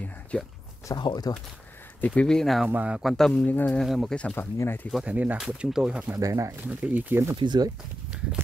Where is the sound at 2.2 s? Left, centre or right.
Centre.